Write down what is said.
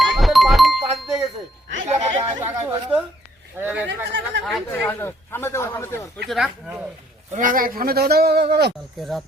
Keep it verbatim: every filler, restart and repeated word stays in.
আমাদের বাড়ির পাশ দিয়ে গেছে। হয়তো। সামনে দেবো, সামনে দেবো। কালকে রাত।